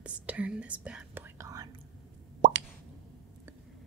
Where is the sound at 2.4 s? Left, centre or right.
Right.